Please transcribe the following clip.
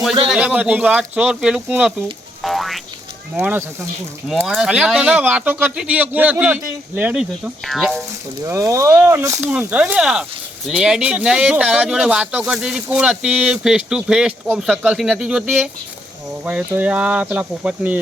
બોલજે ને. એ બધી વાત છોડ, પેલું કોણ હતું? માણસ હતો કોણ? અલ્યા, માણસ નહીં. તને વાતો કરતી હતી એ કોણ હતી? લેડીઝ હતો. અલ્યો, નતું સમજાય લ્યા. લેડીઝ નહીં, તારા જોડે વાતો કરતી હતી કોણ હતી? Face to face આમ શકલથી નથી જોતી? ઓ ભાઈ, તો યા પેલા પોપટની.